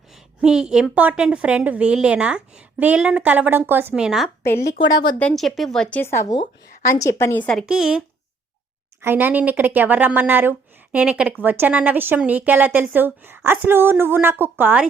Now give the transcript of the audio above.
మీ important friend వీళ్ళేనా? వీళ్ళని కలవడం కోసమేనా పెళ్ళి కూడా వద్దని చెప్పి వచ్చేసావు అని చెప్పనేసరికి, అయినా నిన్ను ఇక్కడికి ఎవరు రమ్మన్నారు? నేను ఇక్కడికి వచ్చానన్న విషయం నీకెలా తెలుసు? అసలు నువ్వు నాకు కారు